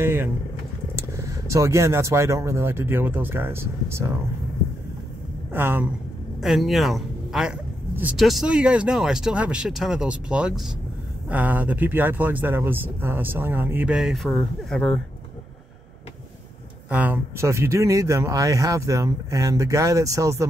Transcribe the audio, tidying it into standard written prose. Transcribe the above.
And so again, that's why I don't really like to deal with those guys. So, and you know, I just so you guys know, I still have a shit ton of those plugs, the PPI plugs that I was selling on eBay forever. So if you do need them, I have them, and the guy that sells them